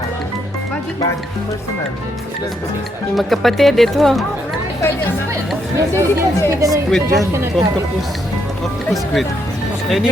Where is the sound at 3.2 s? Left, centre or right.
Centre.